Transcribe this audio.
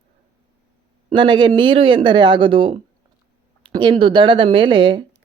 ನನಗೆ ನೀರು ಎಂದರೆ ಆಗದು ಎಂದು ದಡದ ಮೇಲೆ.